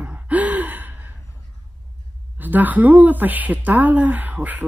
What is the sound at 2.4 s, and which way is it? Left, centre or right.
Speech, right.